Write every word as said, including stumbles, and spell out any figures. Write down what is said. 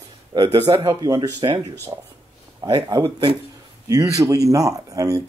Uh, does that help you understand yourself? I, I would think usually not. I mean,